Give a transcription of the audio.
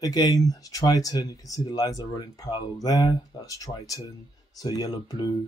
Again, Triton, you can see the lines are running parallel there. That's Triton. So yellow, blue,